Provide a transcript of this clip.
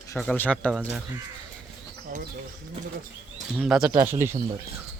সকাল 7টা বাজে এখন। বাজারটা আসলেই সুন্দর।